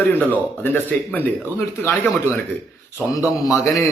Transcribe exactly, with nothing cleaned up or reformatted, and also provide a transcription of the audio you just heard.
ഉണ്ടല്ലോ, അതിന്റെ സ്റ്റേറ്റ്മെന്റ് അതൊന്നും എടുത്ത് കാണിക്കാൻ പറ്റുമോ നിനക്ക്? സ്വന്തം മകന്.